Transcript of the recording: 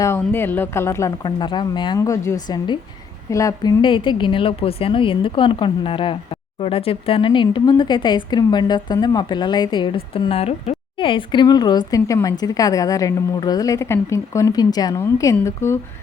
ఉంది ఎల్లో కలర్లో అనుకుంటున్నారా? మ్యాంగో జ్యూస్ అండి. ఇలా పిండి అయితే గిన్నెలో పోసాను. ఎందుకు అనుకుంటున్నారా? కూడా చెప్తానండి. ఇంటి ముందుకైతే ఐస్ క్రీమ్ బండి వస్తుంది. మా పిల్లలు అయితే ఏడుస్తున్నారు. ఐస్ క్రీములు రోజు తింటే మంచిది కాదు కదా. 2-3 రోజులు అయితే కొనిపించాను. ఇంకెందుకు.